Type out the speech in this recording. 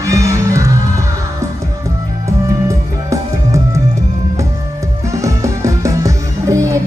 รีบ